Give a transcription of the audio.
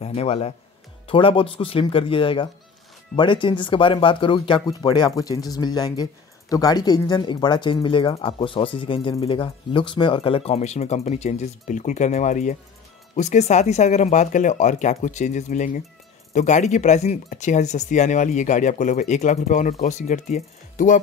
रहने वाला है, थोड़ा बहुत उसको स्लिम कर दिया जाएगा। बड़े चेंजेस के बारे में बात करूँ, क्या कुछ बड़े आपको चेंजेस मिल जाएंगे, तो गाड़ी के इंजन एक बड़ा चेंज मिलेगा आपको, 100 सीसी का इंजन मिलेगा। लुक्स में और कलर कॉम्बिनेशन में कंपनी चेंजेस बिल्कुल करने वाली है। उसके साथ ही साथ अगर हम बात कर लें और क्या कुछ चेंजेस मिलेंगे, तो गाड़ी की प्राइसिंग अच्छी खासी सस्ती आने वाली है। ये गाड़ी आपको लगभग 1 लाख रुपये on road costing करती है, तो वो।